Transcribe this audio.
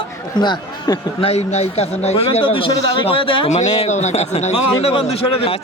না, নাই নাই, কাছে নাই। মানে না, কাছে নাই।